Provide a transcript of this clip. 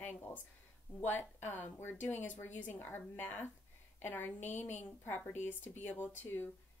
Angles. What we're doing is we're using our math and our naming properties to be able to